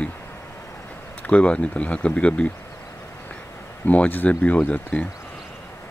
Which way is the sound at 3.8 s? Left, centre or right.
Centre.